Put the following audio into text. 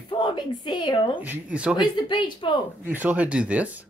Performing seal. You saw her, Where's the beach ball? You saw her do this?